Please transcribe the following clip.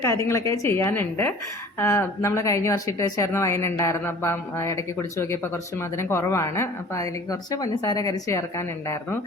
കാര്യങ്ങളൊക്കെ ചെയ്യാനുണ്ട്. നമ്മൾ കഴിഞ്ഞ വർഷം ഇട്ട് വെച്ചേർന്ന വൈനുണ്ടായിരുന്നു. അപ്പം ഇടയ്ക്ക് കുടിച്ച് നോക്കിയപ്പോൾ കുറച്ച് മധുരം കുറവാണ്. അപ്പോൾ അതിലേക്ക് കുറച്ച് പഞ്ചസാര കരിച്ച് ചേർക്കാനുണ്ടായിരുന്നു.